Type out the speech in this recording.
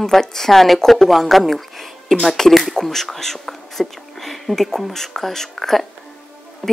Mva cyane ko ubangamiwe. Immaculee ndi kumushukashuka, sibyo? Ndi kumushukashuka.